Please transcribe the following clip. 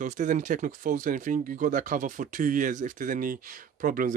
So if there's any technical faults or anything, you got that cover for 2 years if there's any problems.